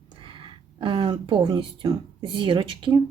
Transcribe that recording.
Повністю зірочки.